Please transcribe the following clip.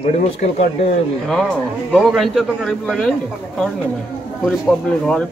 बड़ी मुश्किल काटने में भी। हाँ, 2 घंटे तो करीब लगे ही काटने में, पूरी पब्लिक हमारी।